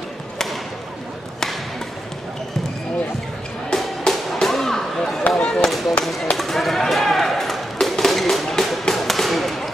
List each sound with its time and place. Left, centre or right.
3.7 s music: centre
5.4 s chop: centre
5.7 s a sound: centre